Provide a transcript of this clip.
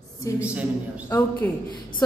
7 years. Okay. So.